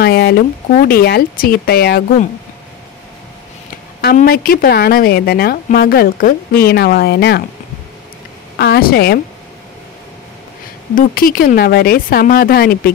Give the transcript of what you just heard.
ആയാലും കൂടിയാൽ ചീത്തയാകും. അമ്മയ്ക്ക് പ്രാണവേദന, മകൾക്ക് വീണവായന. ആശയം: ദുഃഖിക്കുന്നവരെ സമാധാനിപ്പിക്കുക.